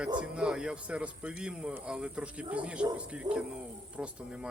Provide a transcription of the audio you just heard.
Ціна, я все розповім, але трошки пізніше, оскільки, ну, просто немає.